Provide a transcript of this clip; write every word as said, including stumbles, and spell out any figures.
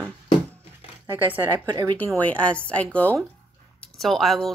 Like I said, I put everything away as I go. So I will.